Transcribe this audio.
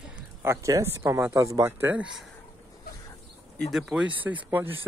Aquece para matar as bactérias. E depois vocês podem